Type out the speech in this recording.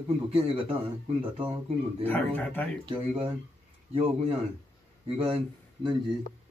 Kuntuke'en ka ta'an, kuntatu'un, kunkuntee. Cha inka yo'o ku ña inka nanchi.